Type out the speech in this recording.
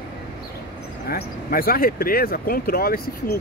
Né? Mas a represa controla esse fluxo.